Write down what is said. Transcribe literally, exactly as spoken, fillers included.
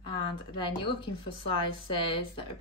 And then you're looking for slices that are